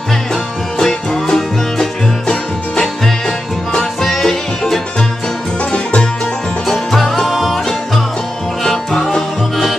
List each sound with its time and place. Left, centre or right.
0.3 s music: centre
5.6 s music: left
6.9 s music: centre
8.6 s music: centre